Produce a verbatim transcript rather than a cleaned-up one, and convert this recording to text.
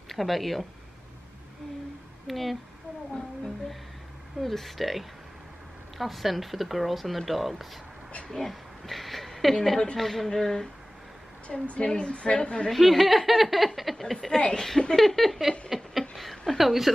How about you? Yeah. Yeah. I don't want to leave it. We'll just stay. I'll send for the girls and the dogs. Yeah. I mean, the hotel's under Tim's Tim's name, credit card anyway. Let's stay. I was just